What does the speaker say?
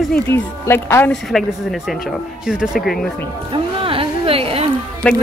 Need these? Like, I honestly feel like this is an essential. She's disagreeing with me. I'm not. I was just like, eh. Like.